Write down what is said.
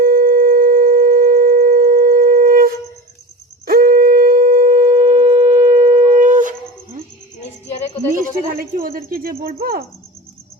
মিষ্টি তাহলে কি ওদেরকে যে বলবো?